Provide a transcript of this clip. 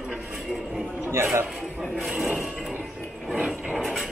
เนี่ยครับ